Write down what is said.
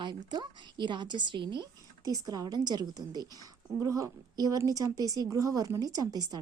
సాయంతో ఈ రాజ్యశ్రీని తీసుకురావడం జరుగుతుంది. ఎవరిని చంపేసి? గృహవర్మని చంపేస్తాడు.